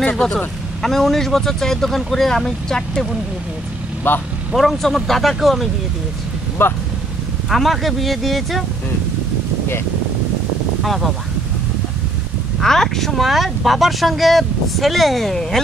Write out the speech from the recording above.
19 বছর আমি 19 বছর চায়ের দোকান করে আমি 4টে বোন বিয়ে দিয়েছি। বাহ। বরঞ্চ আমার দাদাকেও আমি বিয়ে দিয়েছি। বাহ। আমাকে বিয়ে দিয়েছে কে? আমার বাবা। আর এক সময় বাবার সঙ্গে ছেলে।